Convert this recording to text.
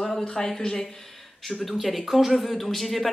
Horaires de travail que j'ai. Je peux donc y aller quand je veux, donc j'y vais pas.